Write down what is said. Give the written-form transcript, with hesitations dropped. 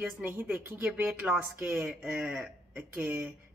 नहीं देखी, ये वेट लॉस के।